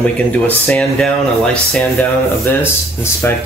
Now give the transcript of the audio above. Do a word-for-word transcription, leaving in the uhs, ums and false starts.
We can do a sand down, a light sand down of this, inspect.